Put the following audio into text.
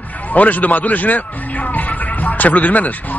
Όλες οι ντοματούλες είναι ξεφλουδισμένες.